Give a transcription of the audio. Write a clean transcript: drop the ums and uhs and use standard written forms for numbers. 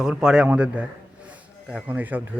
যখন পারে আমাদের দেয়। তা এখন এইসব ধুয়ে।